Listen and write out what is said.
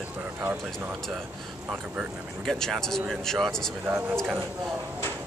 But our power play is not converting. I mean, we're getting chances, we're getting shots and stuff like that, and that's kind of